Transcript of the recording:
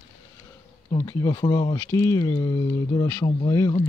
Donc il va falloir acheter de la chambre à air.